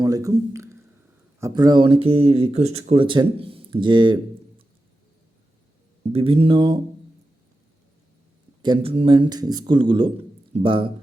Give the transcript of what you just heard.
আলাইকুম। আপনারা অনেকেই রিকোয়েস্ট করেছেন যে বিভিন্ন ক্যান্টনমেন্ট স্কুলগুলো বা